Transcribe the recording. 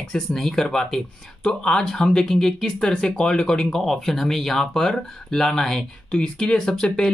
Access नहीं कर पाते। तो आज हम देखेंगे किस तरह से कॉल रिकॉर्डिंग का ऑप्शन हमें यहाँ पर लाना है। तो इसके लिए सबसे पहले